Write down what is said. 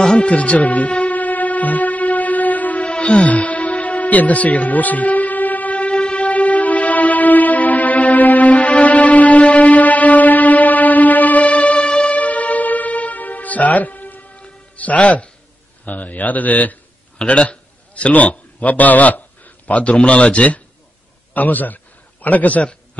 தெரிஞ்சவன் நீ. என்ன செய்யணுமோ செய். Sir, sir. யார் இது? அடடா செல்வம், வாப்பா வா. பார்த்து ரொம்ப நாள் ஆச்சு. ஆமா சார், வணக்கம் சார்.